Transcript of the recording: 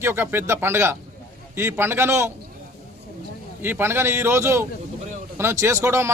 ఒక పెద్ద పండుగ. ఈ పండుగను ఈరోజు మనం చేసుకోవడం.